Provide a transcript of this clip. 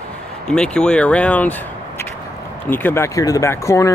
You make your way around and you come back here to the back corner.